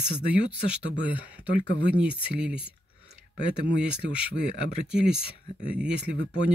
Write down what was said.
Создаются, чтобы только вы не исцелились. Поэтому, если уж вы обратились, если вы поняли,